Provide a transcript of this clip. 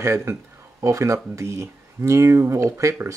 Ahead and open up the new wallpaper.